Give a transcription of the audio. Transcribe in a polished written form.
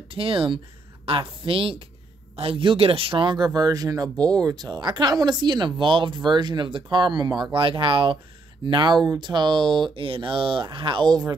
Tim, I think you'll get a stronger version of Boruto. I kind of want to see an evolved version of the Karma Mark, like how Naruto and how over